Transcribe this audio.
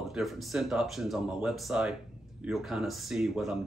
The different scent options on my website. You'll kind of see what I'm